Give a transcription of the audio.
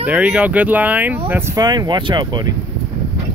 There you go. Good line. That's fine. Watch out, buddy.